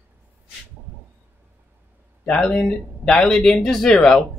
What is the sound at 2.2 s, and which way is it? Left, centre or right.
Speech, centre.